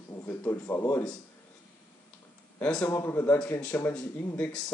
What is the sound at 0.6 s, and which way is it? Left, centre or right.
Speech, left.